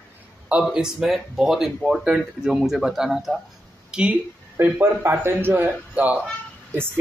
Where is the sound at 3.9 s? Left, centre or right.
Centre.